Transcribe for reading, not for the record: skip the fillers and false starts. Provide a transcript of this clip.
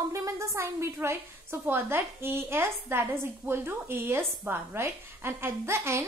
Complement the sign bit, right? So for that AS, that is equal to AS bar, right? And at the end